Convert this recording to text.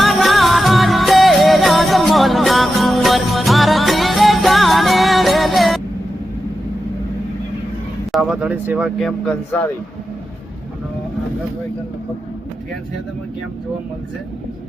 રામાધણી સેવા કેમ્પ કંસારી અને આગળ લગભગ ઠેર ઠેર તમને કેમ્પ જોવા મળશે.